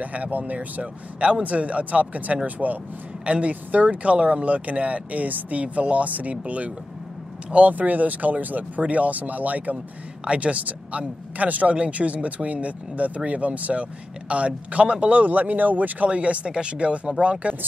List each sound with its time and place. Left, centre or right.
0.0 s speech: right
3.3 s speech: right
4.5 s speech: right
7.7 s speech: right
10.2 s speech: right
11.9 s speech: right
16.1 s speech: right